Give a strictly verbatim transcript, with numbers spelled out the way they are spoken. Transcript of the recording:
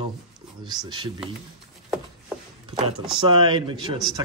This should be. Put that to the side, make sure it's tucked.